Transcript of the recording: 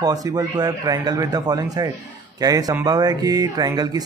Possible to have triangle with the following side? क्या ये संभव है कि ट्रायंगल की